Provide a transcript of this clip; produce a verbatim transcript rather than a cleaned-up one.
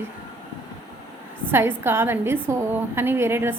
Size కాదండి. So అని వేరే డ్రెస్.